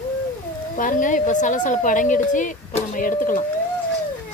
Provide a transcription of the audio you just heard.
பாருங்கள், இப்போ சலசலப்பு அடங்கிடுச்சு. இப்போ நம்ம எடுத்துக்கலாம்.